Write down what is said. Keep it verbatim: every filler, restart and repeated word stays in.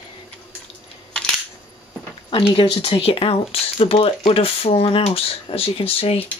and you go to take it out, the bullet would have fallen out, as you can see.